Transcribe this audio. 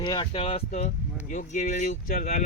हे अटळ असतं. योग्य वेळी उपचार झाला.